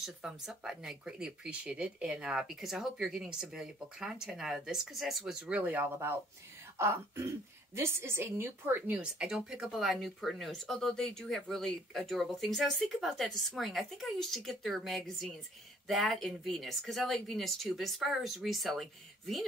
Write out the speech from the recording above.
The thumbs up button. I greatly appreciate it. And because I hope you're getting some valuable content out of this, because that's what it's really all about. This is a Newport News. I don't pick up a lot of Newport News, although they do have really adorable things. I was thinking about that this morning. I think I used to get their magazines, that and Venus, because I like Venus too. But as far as reselling, Venus